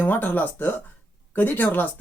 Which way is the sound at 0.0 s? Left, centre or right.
Left.